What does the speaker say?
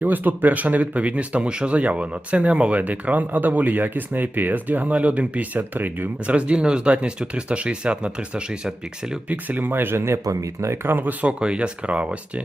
І ось тут перша невідповідність тому, що заявлено. Це не AMOLED екран, а доволі якісний IPS діагональ 1,53 дюйм з роздільною здатністю 360 на 360 пікселів. Пікселі майже непомітно, екран високої яскравості.